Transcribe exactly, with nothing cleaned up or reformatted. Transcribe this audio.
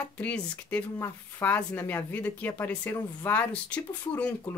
Cicatrizes, que teve uma fase na minha vida que apareceram vários, tipo furúnculo.